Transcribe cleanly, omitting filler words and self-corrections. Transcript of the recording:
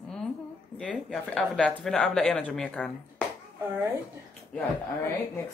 Yeah, you have to have that. If you don't have that, you're not Jamaican. Alright. Yeah, alright. Next.